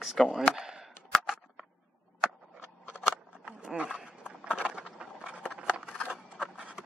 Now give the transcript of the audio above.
It's gone.